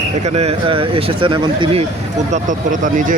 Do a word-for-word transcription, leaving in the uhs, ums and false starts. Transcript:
এখানে আহ, এসেছেন এবং তিনি উদ্ধার তৎপরতা নিজে।